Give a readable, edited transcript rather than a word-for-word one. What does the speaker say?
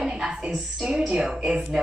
Joining us in studio is